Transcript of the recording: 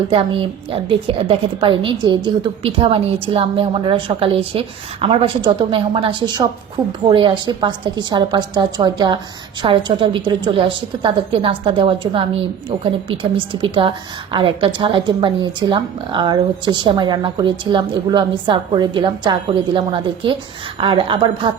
আমি দেখাতে পারিনি যে যেহেতু পিঠা বানিয়েছিলাম, মেহমানরা সকালে এসে, আমার বাসায় যত মেহমান আসে সব খুব ভোরে আসে, 5টা কি 5:30, 6টা, 6:30টার ভিতরে চলে আসে। তো তাদেরকে নাস্তা দেওয়ার জন্য আমি ওখানে পিঠা, মিষ্টি পিঠা আর একটা ঝাল আইটেম বানিয়েছিলাম, আর হচ্ছে সেমাই রান্না করেছিলাম। এগুলো আমি সার্ভ করে দিলাম, চা করে দিলাম ওনাদেরকে। আর আবার ভাত।